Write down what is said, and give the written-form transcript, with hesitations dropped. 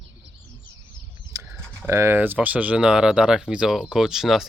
Zwłaszcza, że na radarach widzę około 13.